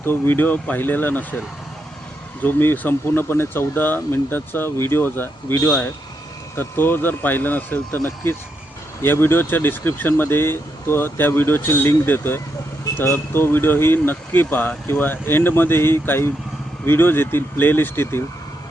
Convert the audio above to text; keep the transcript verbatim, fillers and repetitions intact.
तो व्हिडिओ पाहिलेला नसेल, जो मी संपूर्णपणे चौदा मिनटाचा व्हिडिओ व्हिडिओ आहे, तर तो जर पाहिला नसेल तर नक्कीच या व्हिडिओच्या डिस्क्रिप्शनमध्ये तो त्या व्हिडिओची लिंक देतो आहे, तर तो व्हिडिओही नक्की पहा किंवा एंडमध्येही काही व्हिडिओज येतील, प्लेलिस्ट येतील.